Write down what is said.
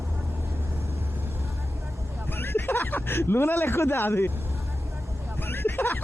Luna లెక్కుందా అది?